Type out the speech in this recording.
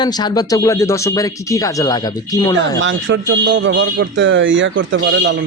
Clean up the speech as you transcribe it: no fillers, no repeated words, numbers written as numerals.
ষাঁড় বাচ্চাগুলো দিয়ে দর্শক ভাইরা কি কি কাজে লাগাবে, কি মনে হয়? মাংসের জন্য ব্যবহার করতে ইয়া করতে পারে, লালন।